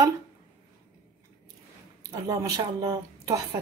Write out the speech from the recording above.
الله ما شاء الله تحفة.